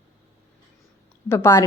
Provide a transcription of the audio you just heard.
இப்போ பாருங்கள்.